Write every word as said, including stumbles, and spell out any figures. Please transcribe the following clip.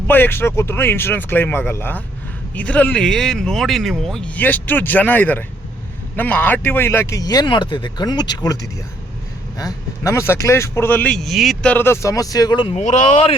ಒಬ್ಬ extra ಕೂತ್ರು insurance claim ಆಗಲ್ಲ. ಇದರಲ್ಲಿ ನೋಡಿ ನೀವು, ಎಷ್ಟು ಜನ ಇದ್ದಾರೆ. ನಮ್ಮ R T O ಇಲಾಖೆ ಏನು ಮಾಡ್ತಾಯಿದೆ? ಕಣ್ಮುಚ್ಚಿ ಕುಳಿತಿದೆಯಾ? ನಮ್ಮ ಸಕಲೇಶ್ಪುರದಲ್ಲಿ ಈ ಥರದ ಸಮಸ್ಯೆಗಳು ನೂರಾರು.